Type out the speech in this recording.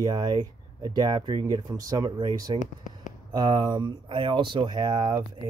adapter. You can get it from SummitRacing. I also have